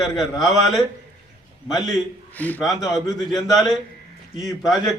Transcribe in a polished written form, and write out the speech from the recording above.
గారు రావాలి, మళ్ళీ ఈ ప్రాంతం అభివృద్ధి చెందాలి. ఈ ప్రాజెక్ట్.